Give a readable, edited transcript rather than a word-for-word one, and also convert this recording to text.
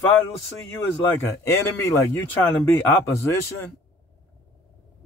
If I see you as like an enemy, like you trying to be opposition,